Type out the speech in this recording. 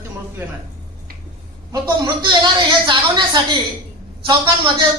मृत्यू येणार. मग तो मृत्यू येणार आहे हे जागवण्यासाठी चौकांमध्ये.